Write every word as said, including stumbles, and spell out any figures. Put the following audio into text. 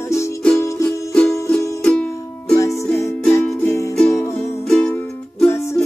しい。忘れたくても忘れ。